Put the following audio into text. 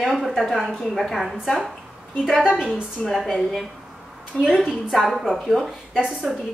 L'abbiamo portato anche in vacanza. Idrata benissimo la pelle. Io lo utilizzavo proprio, adesso sto utilizzando.